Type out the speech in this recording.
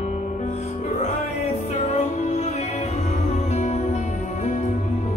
Right through you.